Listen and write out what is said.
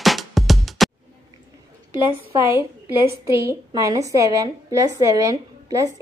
Plus 5 plus 3 minus 7 plus 7 plus.